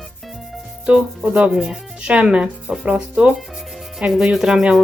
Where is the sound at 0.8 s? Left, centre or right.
Right.